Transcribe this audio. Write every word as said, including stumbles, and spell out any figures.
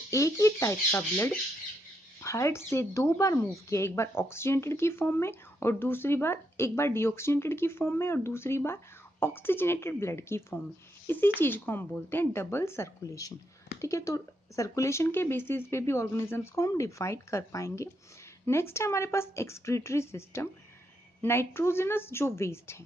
एक ही टाइप का blood heart से दो बार मूव किया, एक बार ऑक्सीजनेटेड की फॉर्म में और दूसरी बार, एक बार डीऑक्सीजनेटेड की फॉर्म में और दूसरी बार ऑक्सीजनेटेड ब्लड की फॉर्म में। इसी चीज को हम बोलते हैं डबल सर्कुलेशन। ठीक है, तो सर्कुलेशन के बेसिस पे भी ऑर्गेनिजम्स को हम डिवाइड कर पाएंगे। नेक्स्ट है हमारे पास excretory system. Nitrogenous जो वेस्ट है।